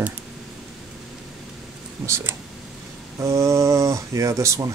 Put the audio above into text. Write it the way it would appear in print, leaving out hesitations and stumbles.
Let me see. Yeah, this one.